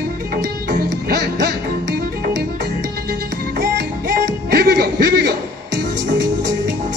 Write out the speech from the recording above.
Hey, hey. Here we go, here we go.